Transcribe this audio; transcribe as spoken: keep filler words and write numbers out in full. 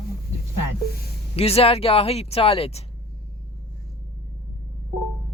Lütfen. Güzergahı iptal et.